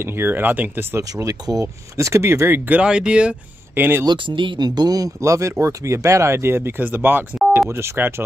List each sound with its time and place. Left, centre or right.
0.0 s speech: right
1.1 s speech: right
2.0 s speech: right
2.7 s speech: centre
3.7 s speech: right
4.0 s speech: right